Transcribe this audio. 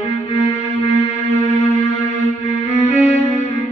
(no speech)